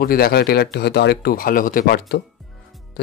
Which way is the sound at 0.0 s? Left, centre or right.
Left.